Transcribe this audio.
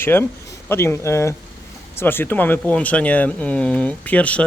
Wadim, zobaczcie, tu mamy połączenie pierwsze.